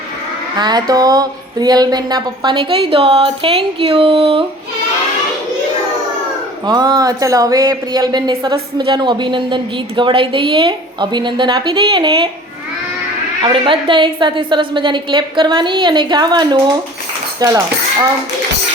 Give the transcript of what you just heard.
હા, તો પ્રિયલબેનના પપ્પાને કહી દો thank you. હા, ચલો, હવે પ્રિયલબેનને સરસ મજાનું અભિનંદન ગીત ગવડાવી દઈએ, અભિનંદન આપી દઈએ ને. આપણે બધા એક સાથે સરસ મજાની ક્લેપ કરવાની અને ગાવાનું. ચલો.